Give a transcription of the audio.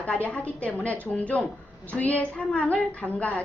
나가려 하기 때문에 종종 주위의 상황을 간과하게.